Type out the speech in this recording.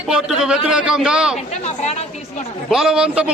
పోర్టుకు వ్యతిరేకంగా బలవంతపు.